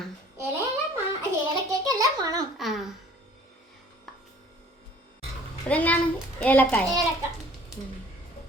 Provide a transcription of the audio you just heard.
ഏലക്കയ്ക്കെല്ലാം മണം. ആ, അതെന്നാണ് ഏലക്കായ. ഏലക്ക.